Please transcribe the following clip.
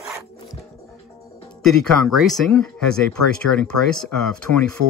Diddy Kong Racing has a PriceCharting price of